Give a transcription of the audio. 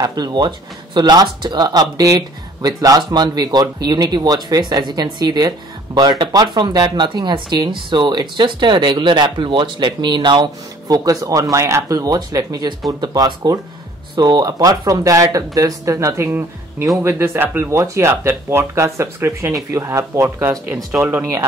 Apple Watch. So last update with last month we got Unity Watchface, as you can see there, but apart from that nothing has changed. So it's just a regular Apple Watch. Let me now focus on my Apple Watch. Let me just put the passcode. So apart from that, there's nothing new with this Apple Watch. Yeah, that podcast subscription, if you have podcast installed on your